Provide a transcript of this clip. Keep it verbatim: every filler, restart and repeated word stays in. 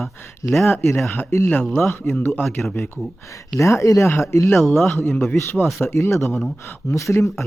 ಲಾ ಇಲಾಹ ಇಲ್ಲಲ್ಲಾಹ್ ಎಂದು ಆಗಿರಬೇಕು. ಲಾ ಇಲಾಹ ಇಲ್ಲಲ್ಲಾಹ್ ಎಂಬ ವಿಶ್ವಾಸ ಇಲ್ಲದವನು ಮುಸ್ಲಿಂ.